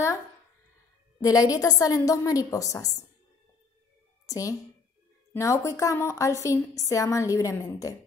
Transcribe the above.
De la grieta salen dos mariposas, ¿sí? Naoko y Kamo al fin se aman libremente.